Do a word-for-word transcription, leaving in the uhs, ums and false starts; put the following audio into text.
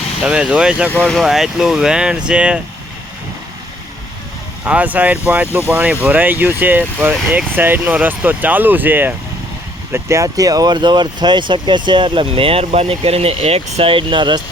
તમે જોઈ શકો છો, આટલું વહેણ છે. આ સાઈડ પણ આટલું પાણી ભરાઈ ગયું છે, પણ એક સાઈડનો રસ્તો ચાલુ છે, એટલે ત્યાંથી અવર જવર થઈ શકે છે. એટલે મહેરબાની કરીને એક સાઈડના રસ્તા.